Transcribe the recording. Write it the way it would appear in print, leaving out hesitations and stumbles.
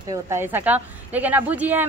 पे होता है ऐसा काम। लेकिन अबू जी हैं।